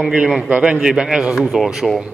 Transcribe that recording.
Evangéliumoknak a rendjében ez az utolsó.